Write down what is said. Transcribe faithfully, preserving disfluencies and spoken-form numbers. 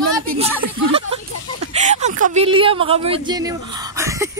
Ang kabilya, maka-virgin.